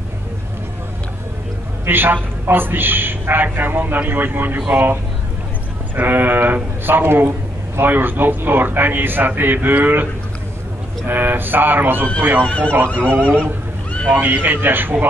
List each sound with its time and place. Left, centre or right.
1.9 s a man's voice: right
5.9 s a man's voice: right
11.1 s a man's voice: right
12.4 s speech: left
13.0 s speech: right
14.1 s a man's voice: right